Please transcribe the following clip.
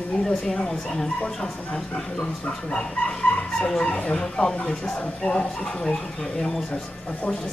Leave those animals, and unfortunately, sometimes we animals don't survive. So we're called into just some horrible situations where animals are forced to